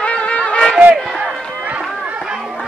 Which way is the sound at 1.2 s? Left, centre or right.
Right.